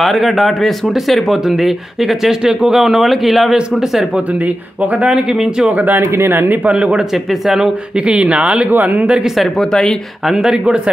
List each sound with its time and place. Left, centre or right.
0.0 s a man's voice: centre
4.9 s speech: right
5.3 s a man's voice: centre
5.7 s speech: right
5.9 s speech: right
6.6 s speech: right
7.2 s speech: centre
8.0 s speech: right
8.6 s speech: right
9.4 s speech: centre
10.2 s a man's voice: centre